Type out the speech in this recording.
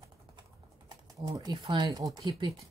or if I'll keep it